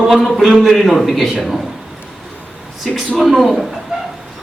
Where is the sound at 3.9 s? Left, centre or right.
Centre.